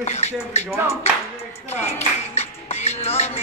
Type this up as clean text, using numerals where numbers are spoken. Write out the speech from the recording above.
Siyempre, gawa. Extra.